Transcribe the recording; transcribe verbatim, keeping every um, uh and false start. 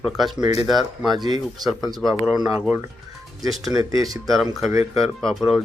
प्रकाश मेडीदार, माजी उपसरपंच बाबुराव नागोड, ज्येष्ठ नेते सिद्धाराम खवेकर, बाबुराव.